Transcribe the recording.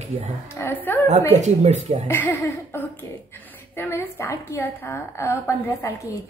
किया है? सर आपके अचीवमेंट्स क्या है? ओके सर, मैंने स्टार्ट किया था 15 साल की एज।